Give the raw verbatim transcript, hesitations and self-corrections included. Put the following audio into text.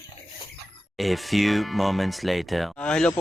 A few moments later. Ah, hello po.